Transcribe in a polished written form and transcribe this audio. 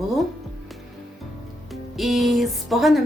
Було. І з поганим.